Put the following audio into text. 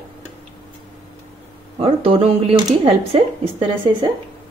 और दोनों उंगलियों की हेल्प से इस तरह से इसे।